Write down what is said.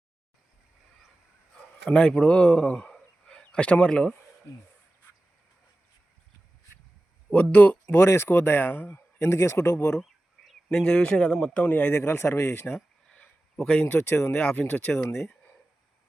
అన్న, ఇప్పుడు కస్టమర్లు వద్దు బోర్ వేసుకోవద్దయా, ఎందుకు వేసుకుంటావు బోరు? నేను చూసిన కదా మొత్తం నీ 5 ఎకరాలు సర్వే చేసిన, 1 ఇంచు వచ్చేది ఉంది, హాఫ్ ఇంచ్ వచ్చేది ఉంది.